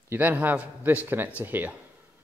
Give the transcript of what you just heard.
You then have this connector here.